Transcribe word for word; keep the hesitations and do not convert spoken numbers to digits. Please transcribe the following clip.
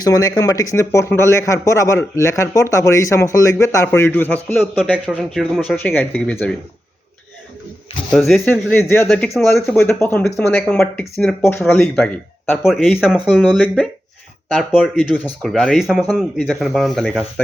মানে এক নম্বর টিক চিহ্নের প্রশ্নটা লেখার পর আবার লেখার পর তারপর এই সামাসাল লিখবে, তারপর ইউটিউবে সার্চ করলে উত্তরটা একশো পার্সেন্ট তোমরা সরাসরি গাইড থেকে পেয়ে যাবে। তো যে যে অধ্যায় টিক চিহ্ন দেখছে বইতে প্রথম টিক মানে এক নম্বর টিক চিহ্নের প্রশ্নটা লিখবে আগে, তারপর এই সামাসাল লিখবে, তারপর ইউটিউব সার্চ করবে। আর এই সামাসান এই যেখানে বানানটা লেখা আছে।